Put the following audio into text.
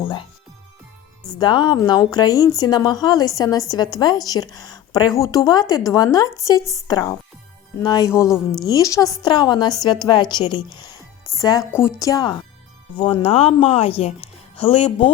Здавна українці намагалися на святвечір приготувати 12 страв. Найголовніша страва на святвечері – це кутя. Вона має глибоку.